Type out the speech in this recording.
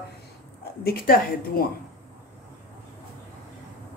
दिखता है धुआं।